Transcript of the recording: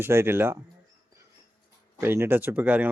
ആയിട്ടില്ല. Paint touch up കാര്യങ്ങൾ.